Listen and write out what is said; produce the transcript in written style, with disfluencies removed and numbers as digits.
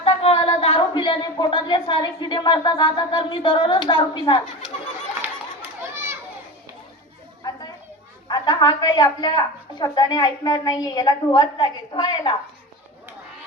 आता कळालं, दारू पिल्याने पोटातले सारे किडे मारतात. आता तर मी दररोजच दारू पिणार. आता हा काही आपल्या शब्दाने ऐकणार नाहीये, याला धुवाच लागेल. धुवा याला.